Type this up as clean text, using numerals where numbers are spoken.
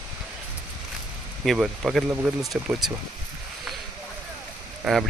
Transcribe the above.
இங்கே பாரு, பக்கத்தில் பக்கத்தில் ஸ்டெப் வச்சு வா. அப்படி.